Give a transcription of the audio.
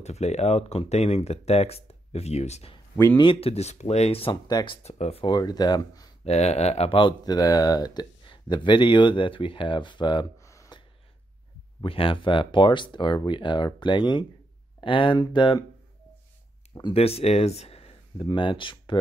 RelativeLayout containing the text views. We need to display some text for the about the video that we have parsed or we are playing, and this is the match